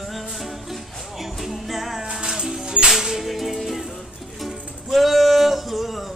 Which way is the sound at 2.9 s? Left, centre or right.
Centre.